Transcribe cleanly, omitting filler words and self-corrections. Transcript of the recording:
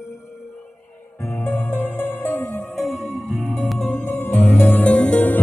(no speech)